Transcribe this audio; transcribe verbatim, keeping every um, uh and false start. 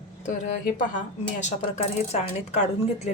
तर हे पहा, मी अशा प्रकारे हे चाळणीत काढून घेतले.